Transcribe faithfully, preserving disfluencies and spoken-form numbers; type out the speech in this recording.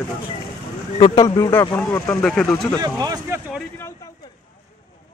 Total ଭ୍ୟୁଟା ଆପଣଙ୍କୁ ବର୍ତ୍ତମାନ ଦେଖାଇ ଦେଉଛି, ଦେଖନ୍ତୁ।